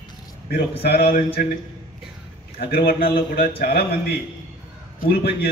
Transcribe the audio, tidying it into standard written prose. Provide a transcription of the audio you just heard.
మీరు ఒకసారి ఆలోచించండి, అగ్రవర్ణాల్లో కూడా చాలామంది కూలి పని.